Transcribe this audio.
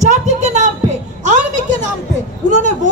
जाति के नाम पे, आर्मी के नाम पे उन्होंने।